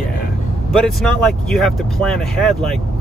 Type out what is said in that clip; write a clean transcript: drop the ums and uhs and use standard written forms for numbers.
Yeah. But it's not like you have to plan ahead like